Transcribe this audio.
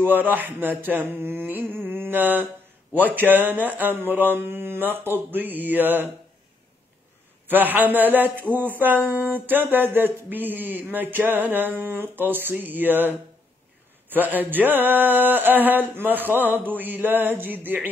ورحمة منا وكان أمرا مقضيا. فحملته فانتبذت به مكانا قصيا. فأجاءها المخاض إلى جذع.